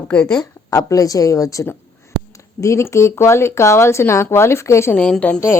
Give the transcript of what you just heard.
అయితే అప్లై చేయవచ్చును. దీనికి కావాల్సిన క్వాలిఫికేషన్ ఏంటంటే,